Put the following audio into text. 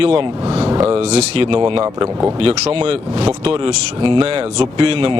Зі східного напрямку. Якщо ми, повторюсь, не зупинимо.